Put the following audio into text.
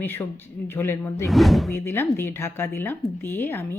আমি সবজি ঝোলের মধ্যে একটু ডুবিয়ে দিলাম, দিয়ে ঢাকা দিলাম, দিয়ে আমি।